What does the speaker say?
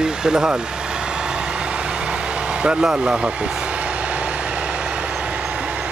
فی الحال پہلاں اللہ حافظ۔